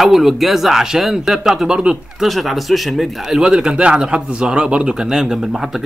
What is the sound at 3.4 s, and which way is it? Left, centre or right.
A man's voice, centre.